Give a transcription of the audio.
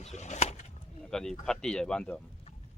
કદી ફાટી જાય બાંધવામાં.